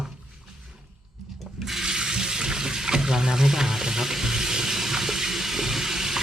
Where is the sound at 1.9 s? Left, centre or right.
Right.